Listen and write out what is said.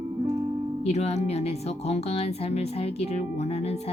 이러한 면에서 건강한 삶을 살기를 원하는